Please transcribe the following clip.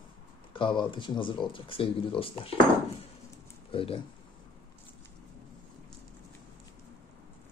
Kahvaltı için hazır olacak sevgili dostlar. Böyle.